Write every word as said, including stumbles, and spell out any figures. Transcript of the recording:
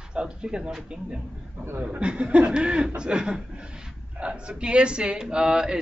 South Africa is not a kingdom. So, uh, so K S A uh, is.